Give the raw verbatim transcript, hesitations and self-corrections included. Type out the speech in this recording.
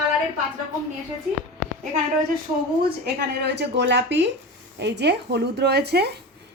কালারের পাঁচ রকম নিয়ে এসেছি। এখানে রয়েছে সবুজ, এখানে রয়েছে গোলাপি, এই যে হলুদ রয়েছে।